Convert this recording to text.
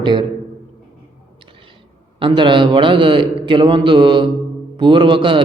ಅಂದ್ರೆ ಒಳಗೆ ಕೆಲವೊಂದು ಪೂರ್ವಕ.